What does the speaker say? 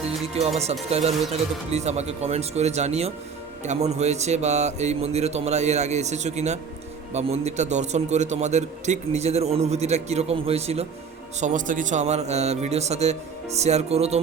যদি কেউ আমার সাবস্ক্রাইবার হয়ে থাকে তো প্লিজ আমাকে কমেন্টস করে জানিও কেমন হয়েছে, বা এই মন্দিরে তোমরা এর আগে এসেছো কি না, বা মন্দিরটা দর্শন করে তোমাদের ঠিক নিজেদের অনুভূতিটা কীরকম হয়েছিল, সমস্ত কিছু আমার ভিডিওর সাথে শেয়ার করো।